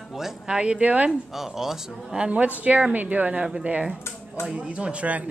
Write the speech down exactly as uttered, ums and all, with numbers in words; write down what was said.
What? How you doing? Oh, awesome. And what's Jeremy doing over there? Oh, he's on track.